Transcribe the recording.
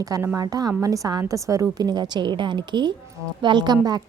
అన్నమాట, అమ్మని శాంత స్వరూపిణిగా చేయడానికి. Welcome back.